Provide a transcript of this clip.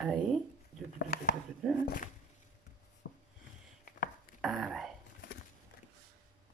Ahí. A ver.